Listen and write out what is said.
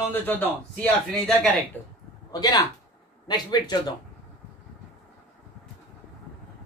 ఉందో చూద్దాం. C option ఇదా కరెక్ట్. ఓకేనా? నెక్స్ట్ బిట్ చూద్దాం.